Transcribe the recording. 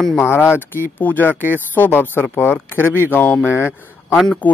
महाराज की पूजा के शुभ अवसर पर खिरवी गांव में अन्नकूट।